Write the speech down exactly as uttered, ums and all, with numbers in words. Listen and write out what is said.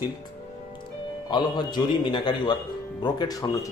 Silk, all over জরি meenakari work, brocade স্বর্ণচূড়।